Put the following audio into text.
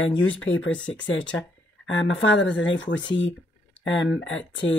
Newspapers, etc. My father was an FOC at